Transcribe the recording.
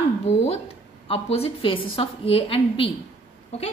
Both opposite faces of A and B. Okay.